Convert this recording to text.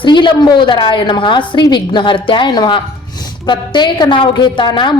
श्री लंबोदराय नमः, श्री विघ्नहर्त्याय नमः. प्रत्येक नाव घेताना.